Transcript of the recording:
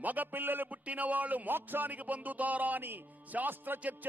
మగపిల్లలు పుట్టిన వాళ్ళు మోక్షానికి పొందుతారా అని శాస్త్ర చర్చ.